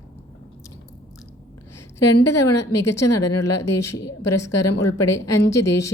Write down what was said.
രണ്ട് തവണ മികച്ച നടനുള്ള ദേശീയ പുരസ്കാരം ഉൾപ്പെടെ അഞ്ച് ദേശീയ.